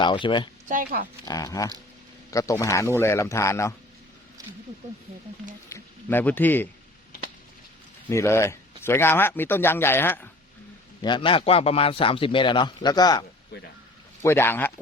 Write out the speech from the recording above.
สาใช่ไหม ใช่ค่ะ อ่าฮะ ก็ตรงไปหานู่นเลยลำธารเนาะ ในพื้นที่ นี่เลย สวยงามฮะ มีต้นยางใหญ่ฮะ เนี่ยหน้ากว้างประมาณ 30 เมตรอะเนาะแล้วก็ กล้วยด่าง กล้วยด่างฮะ